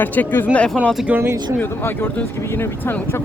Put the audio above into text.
Gerçek gözümde F-16 görmeyi düşünmüyordum. Aa, gördüğünüz gibi yine bir tane uçak.